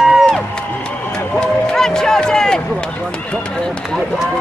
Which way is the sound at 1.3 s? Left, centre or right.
Centre.